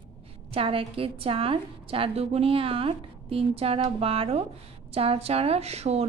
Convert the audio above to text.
4 একে 4, 4 দুগুণে 8, 3 4 12, 4 4 16।